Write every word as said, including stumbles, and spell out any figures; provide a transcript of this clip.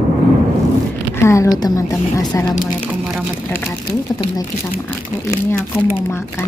Halo teman-teman, assalamualaikum warahmatullahi wabarakatuh. Ketemu lagi sama aku. Ini aku mau makan.